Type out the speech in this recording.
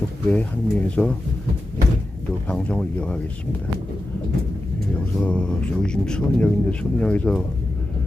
에 합류해서 또 방송을 이어가겠습니다. 여기서 여기 지금 수원역인데 수원역에서.